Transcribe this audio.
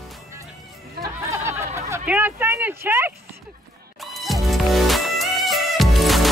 You're not signing checks?